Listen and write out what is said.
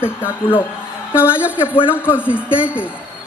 Espectáculo. Caballos que fueron consistentes.